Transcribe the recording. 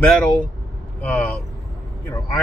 Metal, you know,